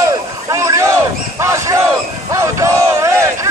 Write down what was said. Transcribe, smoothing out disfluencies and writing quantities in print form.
Unión, acción, autogestión.